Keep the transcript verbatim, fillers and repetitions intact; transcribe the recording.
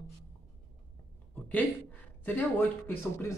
Ok? Seria oito, porque eles são primos.